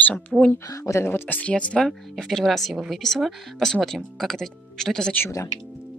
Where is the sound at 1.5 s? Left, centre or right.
Left.